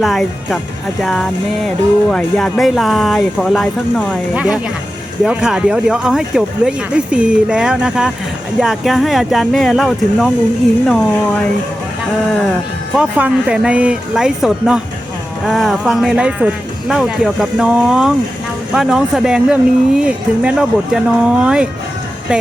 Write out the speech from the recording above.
ไลน์กับอาจารย์แม่ด้วย อยากได้ไลน์ขอไลน์สักหน่อย ได้ เดี๋ยว ค่ะ เดี๋ยวค่ะ เดี๋ยวเอาให้จบเหลืออีกได้สี่แล้วนะคะ อยากจะให้อาจารย์แม่เล่าถึงน้องอุ๋งอิงหน่อย เออเพราะฟังแต่ในไลฟ์สดเนาะ ฟังในไลฟ์สดเล่าเกี่ยวกับน้อง ว่าน้องแสดงเรื่องนี้ถึงแม้ว่าบทจะน้อย